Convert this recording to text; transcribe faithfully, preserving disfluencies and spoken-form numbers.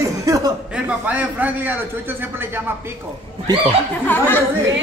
El papá de Franklin a los chuchos siempre le llama Pico. Pico.